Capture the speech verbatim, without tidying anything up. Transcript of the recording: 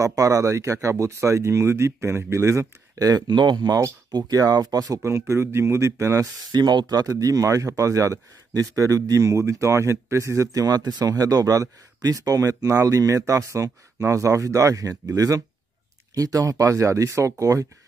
Parada aí que acabou de sair de muda de penas, beleza? É normal, porque a ave passou por um período de muda de penas, se maltrata demais, rapaziada, nesse período de muda. Então a gente precisa ter uma atenção redobrada, principalmente na alimentação nas aves da gente, beleza? Então, rapaziada, isso ocorre.